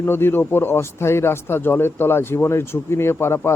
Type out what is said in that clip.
নদীর ওপর অস্থায়ী রাস্তা জলের তলায়, জীবনের ঝুঁকি নিয়ে পারাপার।